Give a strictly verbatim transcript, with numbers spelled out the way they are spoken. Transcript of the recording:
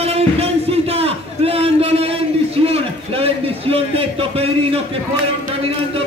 La Virgencita, dando la bendición, la bendición de estos peregrinos que fueron caminando.